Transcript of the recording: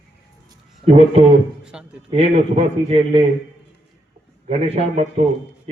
ಇವತ್ತು ಏನು ಶುಭ ಸಂಜೆಯಲ್ಲಿ ಗಣೇಶ ಮತ್ತು.